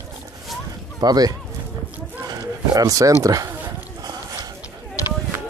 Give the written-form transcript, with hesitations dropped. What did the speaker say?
Papi, al centro.